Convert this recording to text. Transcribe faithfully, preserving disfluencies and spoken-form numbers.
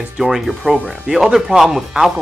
During your program. The other problem with alcohol